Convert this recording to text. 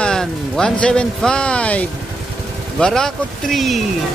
175. Barako 3.